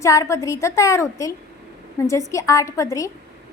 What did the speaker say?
4 पदरी इथं तयार होतील, म्हणजेच की 8 पदरी.